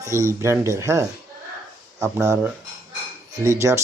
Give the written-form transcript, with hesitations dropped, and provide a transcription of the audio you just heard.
এই ব্র্যান্ডের, হ্যাঁ, আপনার লিজার।